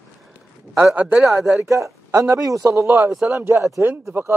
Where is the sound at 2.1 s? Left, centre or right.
Right.